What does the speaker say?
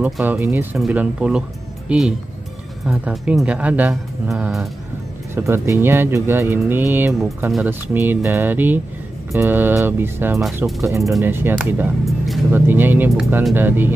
Kalau ini 90i. Nah, tapi nggak ada. Nah, sepertinya juga ini bukan resmi dari bisa masuk ke Indonesia, tidak. Sepertinya ini bukan dari.